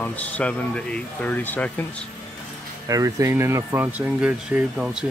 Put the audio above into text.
7 to 8 30 seconds. Everything in the front's in good shape. Don't see